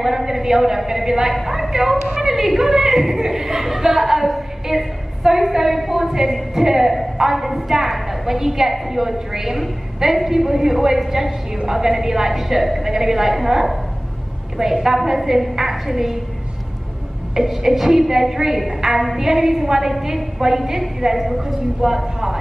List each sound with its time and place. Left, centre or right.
0.0 s a woman's voice: centre
17.3 s speech: centre